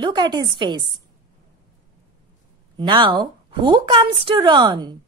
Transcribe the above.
Look at his face. Now, who comes to Ron?